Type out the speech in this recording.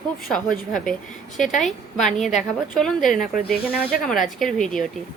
খুব সহজভাবে সেটাই বানিয়ে দেখাবো। চলুন দেরি না করে দেখে নেওয়া যাক আমার আজকের ভিডিওটি।